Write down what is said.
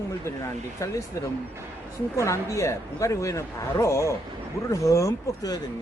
식물들이나 립살리스들은 심고 난 뒤에 분갈이 후에는 바로 물을 흠뻑 줘야 됩니다.